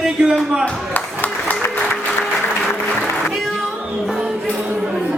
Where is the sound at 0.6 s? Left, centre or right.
Left.